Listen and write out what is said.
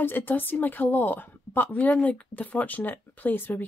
It does seem like a lot, but we're in the fortunate place where we